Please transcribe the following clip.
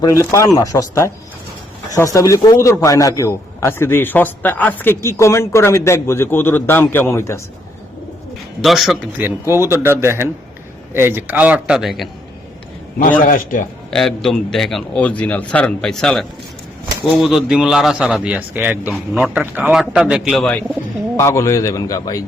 বলে পান না সস্তায়, সস্তা বলে কবুতর পায় না কেউ। আজকে দিয়ে সস্তা, আজকে কি কমেন্ট করে আমি দেখবো যে কবুতরের দাম কেমন হইতাছে। দর্শক দেন কবুতরটা দেখেন, এই যে কালারটা দেখেন, একদম দেখেন অরিজিনাল। সারেন ভাই সারেন, কবুতর দিম লারা সারা দিয়ে আজকে একদম। নটার কালারটা দেখলে ভাই পাগল হয়ে যাবেন গা ভাই।